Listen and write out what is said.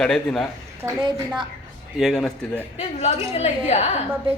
ಕಡೆ ದಿನ. ಕಡೆ ದಿನ. ಹೇಗನ್ನಿಸ್ತಿದೆ? ವ್ಲಾಗಿಂಗ್ ಎಲ್ಲ ಇದೆಯಾ? ತುಂಬ.